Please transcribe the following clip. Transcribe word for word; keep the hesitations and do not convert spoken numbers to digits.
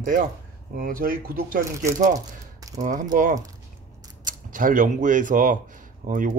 어, 저희 구독자님께서 어, 한번 잘 연구해서 어, 요거.